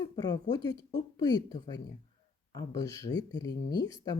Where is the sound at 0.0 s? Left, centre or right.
Centre.